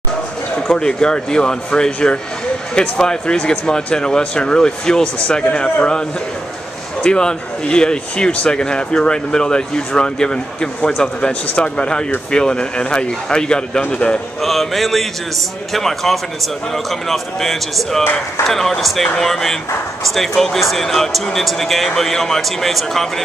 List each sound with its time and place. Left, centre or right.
0.6 s speech: centre
14.4 s speech: centre